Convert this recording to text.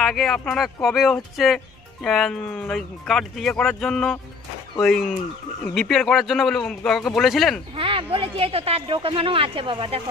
আগে আপনারা কবে হচ্ছে ওই কার্ড ইয়ে করার জন্য, ওই বিপিএল করার জন্য বলে কাউকে বলেছিলেন? হ্যাঁ বলেছি, এই তো তার ডকুমেন্টও আছে বাবা, দেখো।